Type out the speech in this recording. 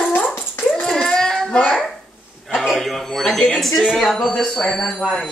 More? Oh, you want more to I'm getting dance to? dizzy. I'll go this way and unwind.